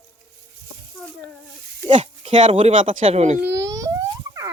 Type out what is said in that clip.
এ খেয়ার ভরি মাথা শেষ হয়নি।